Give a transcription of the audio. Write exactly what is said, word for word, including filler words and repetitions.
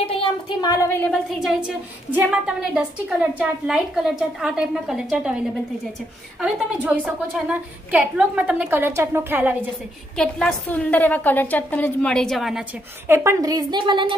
અહીંયાથી માલ અવેલેબલ થઈ જાય છે, જેમાં તમને dusty colour chart, light colour chart, આ ટાઈપના colour chart available થઈ જાય છે. હવે તમે જોઈ શકો છો, આના કેટલોગમાં તમને કલર ચાર્ટનો ખ્યાલ આવી જશે, કેટલા સુંદર એવા કલર ચાર્ટ તમને મળી જવાના છે, એ પણ રિઝનેબલ અને.